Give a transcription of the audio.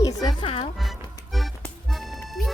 เสื้อขาว